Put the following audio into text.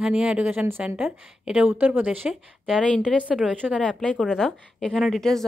Singhania education centre, এটা উত্তরপ্রদেশে। যারা ইন্টারেস্টেড রয়েছে তারা অ্যাপ্লাই করে দাও। এখানে ডিটেলস।